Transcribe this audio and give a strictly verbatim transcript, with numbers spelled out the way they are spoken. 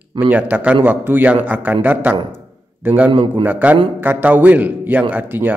Menyatakan waktu yang akan datang dengan menggunakan kata will yang artinya.